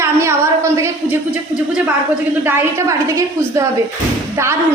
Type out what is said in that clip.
আমি আবার ওখান থেকে খুঁজে খুঁজে খুঁজে খুঁজে বার করছি, কিন্তু ডায়েরিটা বাড়ি থেকে খুঁজতে হবে। দারুণ।